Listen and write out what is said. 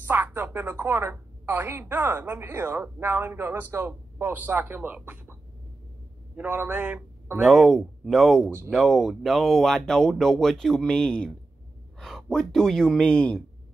Socked up in the corner. Oh, he done. Let me, you know, now let me go. Let's go both sock him up. You know what I mean? No, no, no, no. I don't know what you mean. What do you mean?